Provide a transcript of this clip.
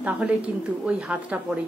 তাহলে কিন্তু ওই হাতটা পড়ে।